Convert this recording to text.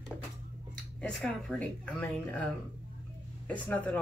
It's kind of pretty. I mean, it's nothing.